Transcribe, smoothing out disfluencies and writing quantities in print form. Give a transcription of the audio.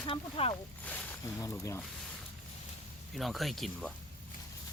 ห้ามผู้เฒ่า ลองดูพี่น้อง พี่น้องเคยกินบ่?